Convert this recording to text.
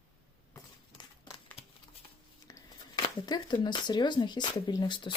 Для тих, хто в нас в серйозних і стабільних стосунках.